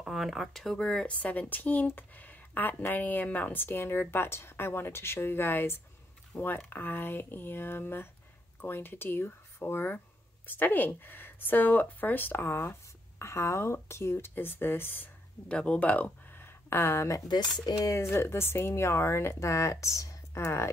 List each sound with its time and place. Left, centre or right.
0.0 s speech: centre; by 15.0 s left
15.4 s speech: centre
16.3 s a sound: left
17.3 s speech: left
17.8 s speech: left
20.3 s speech: left